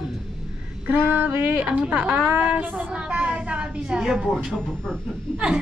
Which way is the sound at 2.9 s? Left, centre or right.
Right.